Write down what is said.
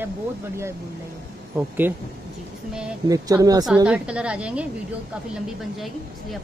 बहुत बढ़िया बुल है ये। ओके जी, इसमें मिक्सचर में 7-8 कलर आ जाएंगे। वीडियो काफी लंबी बन जाएगी इसलिए।